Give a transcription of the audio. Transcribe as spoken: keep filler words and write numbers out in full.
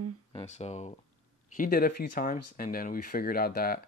And so he did a few times, and then we figured out that.